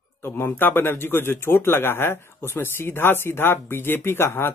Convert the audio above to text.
तो ममता बनर्जी को जो चोट लगा है उसमें सीधा सीधा बीजेपी का हाथ।